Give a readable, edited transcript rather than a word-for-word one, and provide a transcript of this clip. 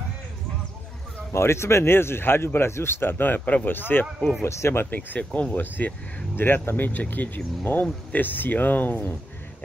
Maurício Menezes, Rádio Brasil Cidadão, é para você, é por você, mas tem que ser com você. Diretamente aqui de Monte Sião.